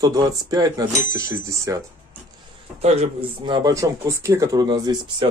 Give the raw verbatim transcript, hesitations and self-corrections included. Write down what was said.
сто двадцать пять на двести шестьдесят. Также на большом куске, который у нас двести пятьдесят.